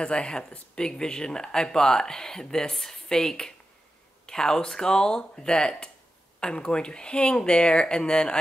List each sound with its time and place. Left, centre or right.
0.0 s speech: left